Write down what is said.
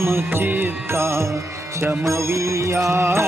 चित्ता शमविया.